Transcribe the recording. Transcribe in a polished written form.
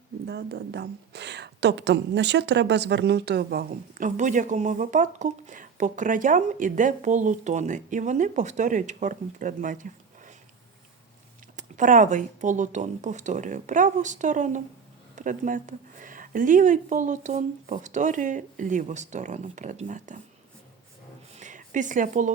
Да-да-да. Тобто, на що треба звернути увагу? В будь-якому випадку по краям іде полутони, і вони повторюють форму предметів. Правий полутон повторює праву сторону предмета, лівий полутон повторює ліву сторону предмета. Після